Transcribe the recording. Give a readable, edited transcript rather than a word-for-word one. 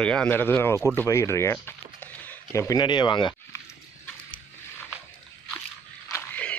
அந்த இடத்துக்கு நான் கூப்பிட்டு போய்கிட்டு இருக்கேன். என் பின்னாடியே வாங்க.